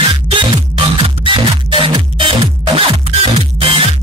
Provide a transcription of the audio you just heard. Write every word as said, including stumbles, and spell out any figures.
(no speech)